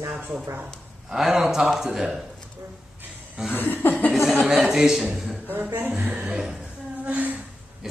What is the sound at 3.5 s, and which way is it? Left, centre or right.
Chuckle, left.